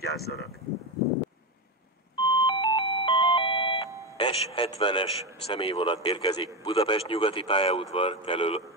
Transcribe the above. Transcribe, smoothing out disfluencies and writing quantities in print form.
Vigyázzanak! S70-es személyvonat érkezik Budapest nyugati pályaudvar felől.